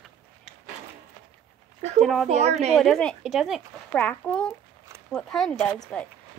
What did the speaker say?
Than all the other people. It doesn't crackle. Well, it kind of does, but.